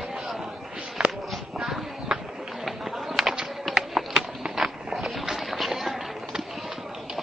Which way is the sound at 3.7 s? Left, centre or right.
Centre.